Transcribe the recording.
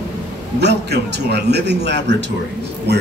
Welcome to our living laboratories, where